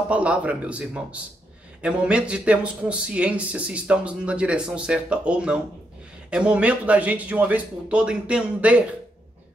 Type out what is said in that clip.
Palavra, meus irmãos. É momento de termos consciência se estamos na direção certa ou não. É momento da gente, de uma vez por toda, entender.